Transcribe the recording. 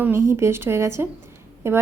মিহি পেস্ট হয়ে গেছে। এবার।